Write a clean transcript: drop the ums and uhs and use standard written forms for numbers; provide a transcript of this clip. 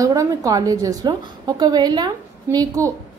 అది కూడా మీ కాలేజెస్లో. ఒకవేళ మీకు